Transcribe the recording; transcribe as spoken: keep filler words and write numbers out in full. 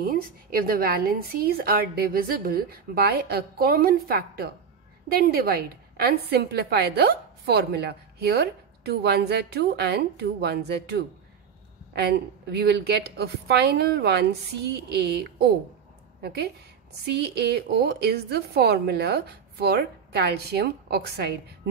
Means if the valencies are divisible by a common factor, then divide and simplify the formula. Here two ones are two and two ones are two, and we will get a final one, C A O. Okay, C A O is the formula for calcium oxide.